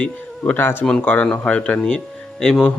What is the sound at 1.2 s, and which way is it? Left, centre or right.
Speech, left.